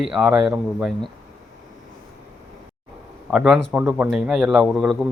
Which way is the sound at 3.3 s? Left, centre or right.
Centre.